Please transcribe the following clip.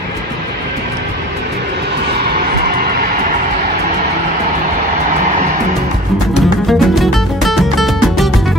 (no speech)